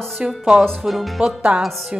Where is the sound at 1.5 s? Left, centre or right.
Right.